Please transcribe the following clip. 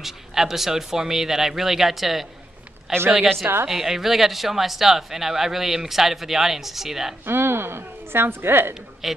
Episode for me that I really got to show my stuff, and I really am excited for the audience to see that. Sounds good.